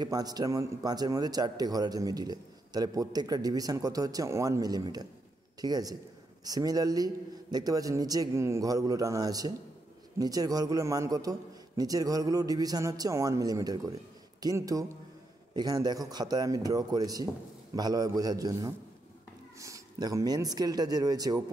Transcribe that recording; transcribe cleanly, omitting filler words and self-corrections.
পাঁচটার মধ্যে, পাঁচের মধ্যে চারটে ঘর আছে মিডিলে, তাহলে প্রত্যেকটা ডিভিশন কত হচ্ছে? 1 মিলিমিটার, ঠিক আছে? সিমিলারলি দেখতে পাচ্ছি নিচে ঘরগুলো টানা আছে, নিচের ঘরগুলোর মান কত? নিচের ঘরগুলো ডিভিশন হচ্ছে 1 মিলিমিটার করে। কিন্তু এখানে দেখো, খাতায় আমি ড্র করেছি ভালোভাবে বোঝার জন্য। দেখো, মেন স্কেলটা যে রয়েছে।